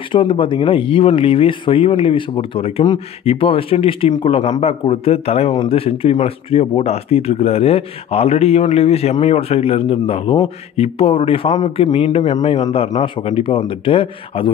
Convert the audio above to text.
Next வந்து பார்த்தீங்கன்னா even Lewis. So even லீவிஸை பொறுத்த வரைக்கும் இப்போ வெஸ்ட் இண்டீஸ் டீமுக்குள்ள கம்பேக் கொடுத்து தலைவன் வந்து செஞ்சுரி மேலே செஞ்சுரியை போட்டு அசத்திட்டு இருக்கிறாரு. ஆல்ரெடி ஈவன் லீவிஸ் எம்ஐயோட சைடில் இருந்திருந்தாலும் இப்போ அவருடைய ஃபார்முக்கு மீண்டும் எம்ஐ வந்தார்னா ஸோ கண்டிப்பாக வந்துட்டு அது